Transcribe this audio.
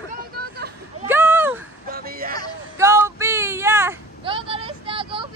Go! Go, Pia! Go, Kalista! Go,